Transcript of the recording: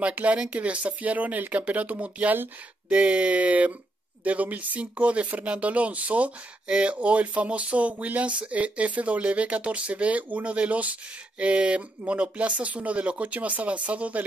McLaren que desafiaron el campeonato mundial de 2005 de Fernando Alonso, o el famoso Williams FW14B, uno de los monoplazas, uno de los coches más avanzados de la